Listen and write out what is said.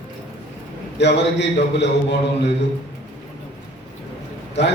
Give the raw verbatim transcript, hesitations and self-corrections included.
ఎవరికి డబ్బులు ఇవ్వబోవడం లేదు. కానీ.